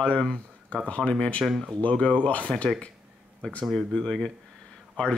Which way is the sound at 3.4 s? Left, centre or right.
Left.